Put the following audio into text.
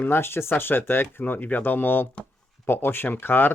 18 saszetek, no i wiadomo, po 8 kart.